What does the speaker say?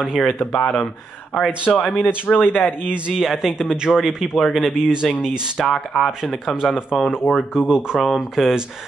Here at the bottom. All right, so I mean, it's really that easy. I think the majority of people are going to be using the stock option that comes on the phone or Google Chrome, because